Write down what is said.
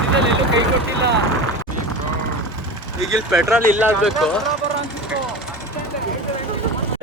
ಎಲ್ಲೂ ಕೈ ಕೊಟ್ಟಿಲ್ಲ. ಈಗ ಇಲ್ಲಿ ಪೆಟ್ರೋಲ್ ಇಲ್ಲ ಅನ್ಬೇಕು.